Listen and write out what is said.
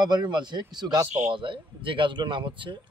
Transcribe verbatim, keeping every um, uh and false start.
বাড়ির মাঝে কিছু গাছ পাওয়া যায়, যে গাছগুলোর নাম হচ্ছে।